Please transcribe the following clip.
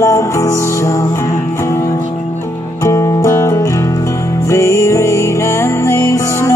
Of the sun. They rain and they snow.